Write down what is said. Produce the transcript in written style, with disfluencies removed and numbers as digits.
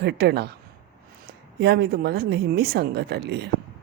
घटना या मी तुम्हाला नेहमी सांगत आली आहे.